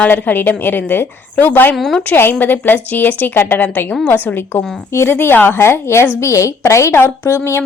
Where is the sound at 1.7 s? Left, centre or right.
Centre.